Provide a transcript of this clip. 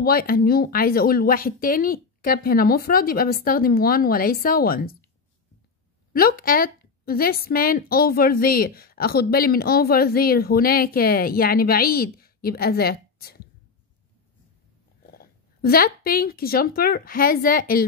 Buy a new، عايزة أقول واحد تاني، cap هنا مفرد يبقى بستخدم one وليس ones. Look at this man over there. أخد بالي من over there، هناك يعني بعيد، يبقى that. That pink jumper، هذا.